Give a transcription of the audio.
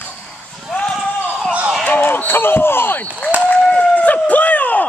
Oh, come on! It's a playoff!